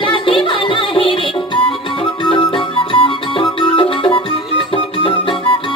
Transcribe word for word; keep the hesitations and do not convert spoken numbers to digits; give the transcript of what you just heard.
दीवाना है रे।